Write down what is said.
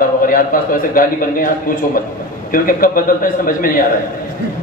वगैरह। अल्फाज तो ऐसे गाली बन गए, यहाँ पूछो मत, क्योंकि कब बदलता है समझ में नहीं आ रहा है।